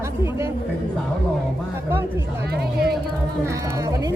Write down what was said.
เป็นสาวหล่อมากเลยเป็นสาวหล่อสาวสวยสาวหล่อ